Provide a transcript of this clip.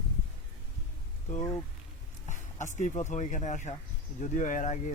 তো আজকেই প্রথম এখানে আসা, যদিও এর আগে।